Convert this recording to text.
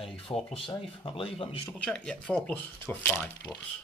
A 4+ save, I believe. Let me just double check. Yeah, 4+ to a 5+.